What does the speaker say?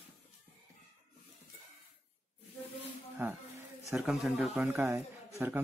हां, सरकम centre point काय आहे? सरकम.